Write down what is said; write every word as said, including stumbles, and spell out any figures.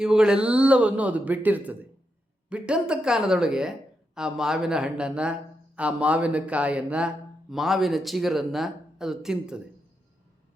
ಇವುಗಳೆಲ್ಲವನ್ನು ಅದು ಬಿಟ್ಟಿರ್ತದೆ. ಬಿಟ್ಟಂಥ ಕಾಲದೊಳಗೆ ಆ ಮಾವಿನ ಹಣ್ಣನ್ನು, ಆ ಮಾವಿನ ಕಾಯನ್ನು, ಮಾವಿನ ಚಿಗುರನ್ನು ಅದು ತಿಂತದೆ.